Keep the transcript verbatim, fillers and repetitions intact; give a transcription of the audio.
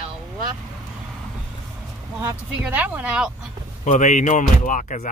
We'll have to figure that one out. Well, they normally lock us out.